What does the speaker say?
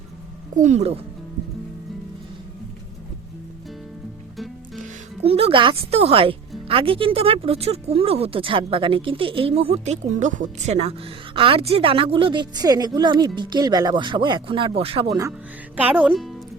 কুমড়ো, কুমড়ো গাছ তো হয়, আগে কিন্তু আমার প্রচুর কুমড়ো হতো ছাদ বাগানে, কিন্তু এই মুহূর্তে কুমড়ো হচ্ছে না। আর যে দানাগুলো দেখছেন এগুলো আমি বিকেল বেলা বসাবো, এখন আর বসাবো না, কারণ